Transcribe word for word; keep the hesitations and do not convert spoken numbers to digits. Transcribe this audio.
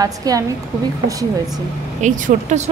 আজকে আমি খুবই খুশি হয়েছি। এই ছোট্ট।